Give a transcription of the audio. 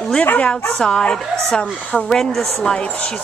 Lived outside some horrendous life. She's